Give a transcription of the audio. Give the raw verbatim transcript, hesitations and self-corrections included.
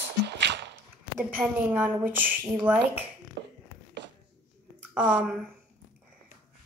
depending on which you like. Um,